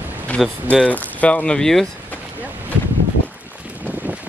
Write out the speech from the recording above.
The Fountain of Youth? Yep.